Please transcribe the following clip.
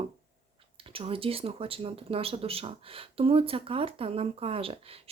Чого дійсно хоче наша душа. Тому ця карта нам каже,